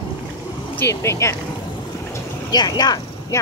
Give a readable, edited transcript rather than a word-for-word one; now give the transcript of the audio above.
Yeah.